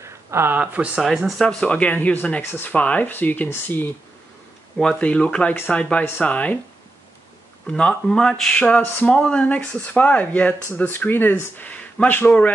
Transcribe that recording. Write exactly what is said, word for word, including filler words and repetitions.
uh, for size and stuff. So again, here's the Nexus five, so you can see what they look like side by side. Not much uh, smaller than the Nexus five, yet the screen is much lower.